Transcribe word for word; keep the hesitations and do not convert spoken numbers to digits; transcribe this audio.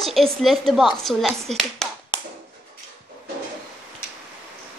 Is lift the box, so let's lift the box.